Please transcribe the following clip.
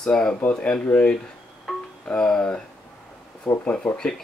Both Android 4.4 KitKat.